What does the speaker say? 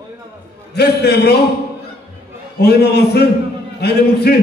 200 evro. Oyun havası. Haydi Muksi.